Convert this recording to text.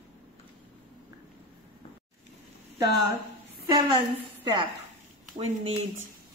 The seventh step, we need